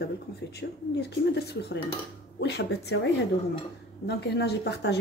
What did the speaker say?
بال confiture، ندير كيما درت في الآخرين. والحبات تاوعي هادو هما. Donc هنا j'ai partagé.